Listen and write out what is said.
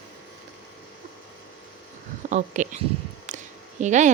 Okay, ಈಗ.